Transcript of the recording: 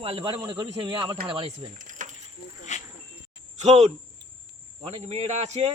মারলে পারে মনে করবি সে মেয়ে আমার ধারে বাড়ি আসবে না। শোন, অনেক মেয়েরা আছে।